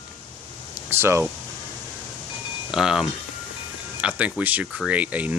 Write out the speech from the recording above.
So, I think we should create a